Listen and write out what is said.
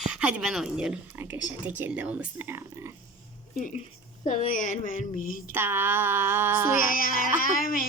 Hadi ben oynuyorum arkadaşlar, tek elde olmasına rağmen. Sana yer vermeyeceğim. Da. Suya yer vermeyeceğim.